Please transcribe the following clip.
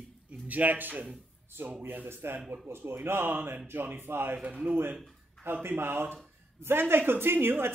injection, so we understand what was going on, and Johnny Five and Llewyn help him out. Then they continue at